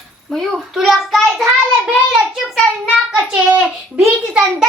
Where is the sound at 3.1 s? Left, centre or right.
Centre.